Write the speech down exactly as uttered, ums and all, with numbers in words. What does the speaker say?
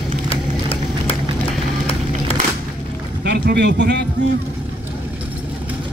Start proběhl v pořádku.